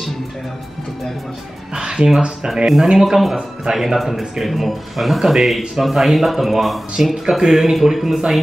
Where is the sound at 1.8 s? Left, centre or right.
Right.